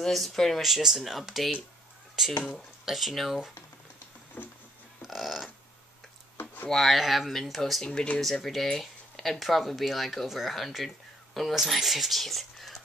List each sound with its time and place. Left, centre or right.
0.0 s speech: centre
4.4 s a sound: left
5.0 s a sound: centre
6.7 s speech: centre
7.8 s speech: centre
8.2 s speech: centre